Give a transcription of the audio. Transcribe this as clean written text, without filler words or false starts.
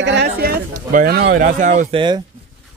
Gracias. Bueno, gracias a usted.